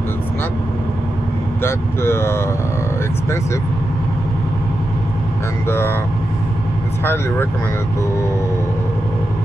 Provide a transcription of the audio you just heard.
It's not that expensive, and it's highly recommended to.